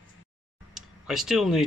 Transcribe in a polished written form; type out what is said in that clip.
I still need